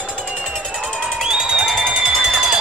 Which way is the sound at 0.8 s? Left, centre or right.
Centre.